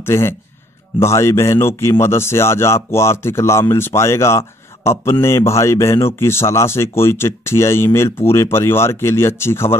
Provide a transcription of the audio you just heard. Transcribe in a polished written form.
हैं। भाई बहनों की मदद से आज आपको आर्थिक लाभ मिल पाएगा। अपने भाई बहनों की सलाह से कोई चिट्ठी या ईमेल पूरे परिवार के लिए अच्छी खबर।